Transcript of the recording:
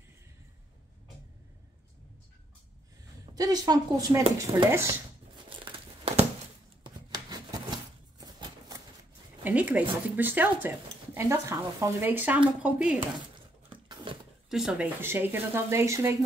Dit is van Cosmetics for Less. En ik weet wat ik besteld heb. En dat gaan we van de week samen proberen. Dus dan weet je zeker dat dat deze week